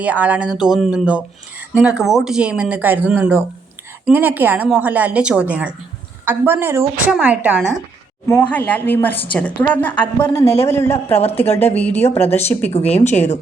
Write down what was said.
ആളാണെന്ന് തോന്നുന്നുണ്ടോ? നിങ്ങൾക്ക് വോട്ട് ചെയ്യുമെന്ന് കരുതുന്നുണ്ടോ? ഇങ്ങനെയൊക്കെയാണ് മോഹൻലാലിന്റെ ചോദ്യങ്ങൾ. അക്ബറിനെ രൂക്ഷമായിട്ടാണ് മോഹൻലാൽ വിമർശിച്ചത്. തുടർന്ന് അക്ബറിന് നിലവിലുള്ള പ്രവൃത്തികളുടെ വീഡിയോ പ്രദർശിപ്പിക്കുകയും ചെയ്തു.